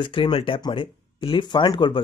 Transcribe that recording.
Screen ಮೇಲೆ tap ಮಾಡಿ. ಇಲ್ಲಿ ಫಾಂಟ್ಗಳು ಬರುತ್ತೆ.